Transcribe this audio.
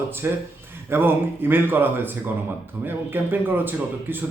হচ্ছে এবং ইমেল করা হয়েছে গণমাধ্যমে এবং ক্যাম্পেইন করা হচ্ছে গত কিছু।